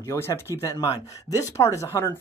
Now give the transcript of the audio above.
You always have to keep that in mind. This part is 100.